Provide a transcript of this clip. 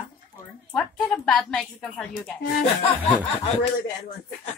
What kind of bad Mexicans are you guys? A really bad one.